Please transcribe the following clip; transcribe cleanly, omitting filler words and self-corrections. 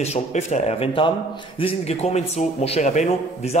Schon öfter erwähnt haben. Sie sind gekommen zu Moshe Rabbeinu, die